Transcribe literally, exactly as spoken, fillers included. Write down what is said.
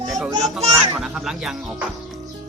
แต่ก่อนอื่นเราต้องล้างก่อนนะครับ ล้างยางออกก่อน